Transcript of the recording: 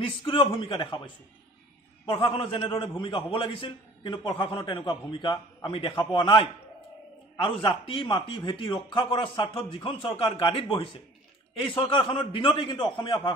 নিষ্ক্ৰিয় ভূমিকা দেখা পাইছোঁ। প্ৰশাসনৰ যেনেধৰণে ভূমিকা হ'ব লাগিছিল, কিন্তু প্ৰশাসনৰ তেনেকুৱা ভূমিকা আমি দেখা পোৱা নাই। আৰু জাতি মাটি ভেটি ৰক্ষা কৰাৰ স্বাৰ্থত যিখন চৰকাৰ গাদীত বহিছে, এই চৰকাৰখনৰ দিনতেই কিন্তু অসমীয়া ভাষা।